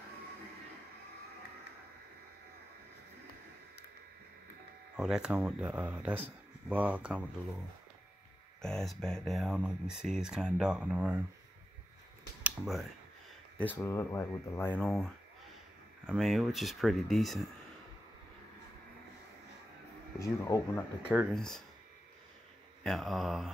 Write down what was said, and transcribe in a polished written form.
Oh, that come with the, that's bar come with the little bass back there. I don't know if you can see, it's kind of dark in the room. But this what it look like with the light on. I mean, it was just pretty decent. Cause you can open up the curtains and